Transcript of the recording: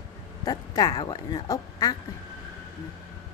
Tất cả gọi là ốc ác này.